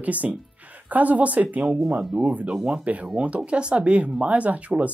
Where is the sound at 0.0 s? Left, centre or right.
Right.